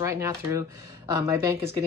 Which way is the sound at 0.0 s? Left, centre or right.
Centre.